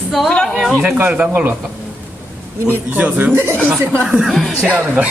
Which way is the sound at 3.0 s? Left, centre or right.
Right.